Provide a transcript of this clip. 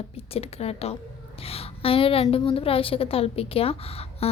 തിളപ്പിച്ചെടുക്കണം കേട്ടോ. അങ്ങനെ ഒരു 2-3 പ്രാവശ്യമൊക്കെ തിളപ്പിക്കുക.